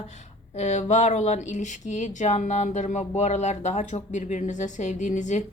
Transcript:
Var olan ilişkiyi canlandırma, bu aralar daha çok birbirinize sevdiğinizi.